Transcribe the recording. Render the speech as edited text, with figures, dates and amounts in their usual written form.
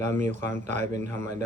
เรามีความตายเป็นธรรมดา